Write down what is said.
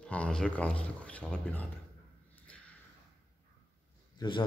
Hazır qazlı kupçalı binadır. Gözəl.